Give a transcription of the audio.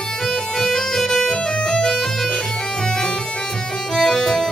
(no speech)